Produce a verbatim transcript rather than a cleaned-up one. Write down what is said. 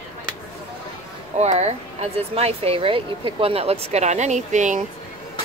Or, as is my favorite, you pick one that looks good on anything.